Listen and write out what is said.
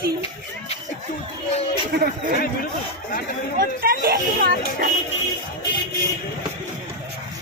অত্যাধিক মাত্রা।